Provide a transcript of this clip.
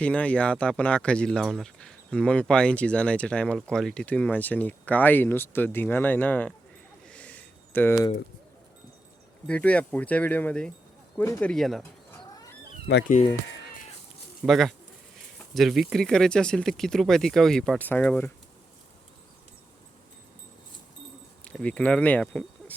ना या आता आपण आखाजी लावणार आणि मग पायांची जाण्याच्या टायमाला क्वालिटी तुम्ही माणसानी काय नुसतं धिंगाणा आहे ना. तर भेटूया पुढच्या व्हिडिओमध्ये, कोणीतरी येणार. बाकी बघा, जर विक्री करायची असेल तर किती रुपयात विकावं ही पाट सांगा बरं. विकणार नाही आपण.